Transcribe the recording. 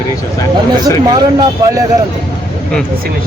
ನನ್ನ ಹೆಸರು ಮಾರಣ್ಣ ಪಾಳ್ಯಗಾರ್ ಅಂತ.